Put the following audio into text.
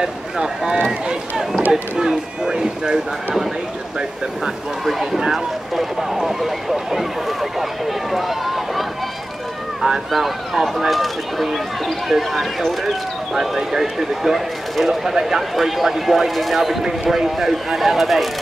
And a half-ish between Brasenose and LMH, as both of them pass Longbridges now. And about half a length between Peters and Hilders as they go through the gut. It looks like that gap's very slightly widening now between Brasenose and LMH.